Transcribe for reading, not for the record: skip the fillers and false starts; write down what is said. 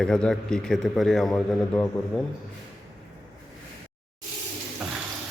দেখা যাক কি খেতে পারি, আমার জন্য দোয়া করবেন।